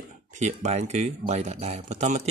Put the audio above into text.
ភាគបែងគឺ3ដដែល។ បន្តមក